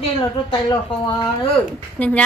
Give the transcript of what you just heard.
Đi là tôi tay lo không à. Nhà.